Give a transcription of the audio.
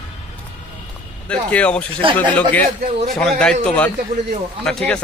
আমাদেরকে অবশেষে খুলে দিল গেট, সে অনেক দায়িত্ববান। না, ঠিক আছে।